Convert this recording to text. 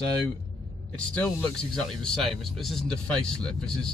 So it still looks exactly the same. This isn't a facelift. This is